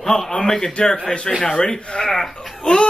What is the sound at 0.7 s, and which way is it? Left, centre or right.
Speech, left.